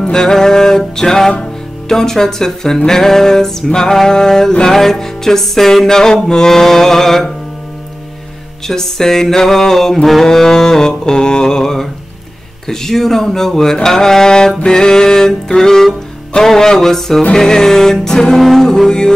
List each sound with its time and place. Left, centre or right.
0.0 s music: centre
8.6 s music: centre